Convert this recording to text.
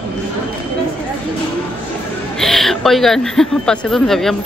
Oigan, pasé donde había mucho.